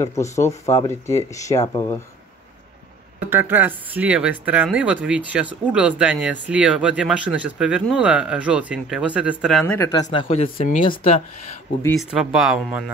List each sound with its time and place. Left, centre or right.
0.0 s speech: centre
3.3 s speech: centre
9.8 s speech: centre
10.2 s speech: left
12.0 s speech: centre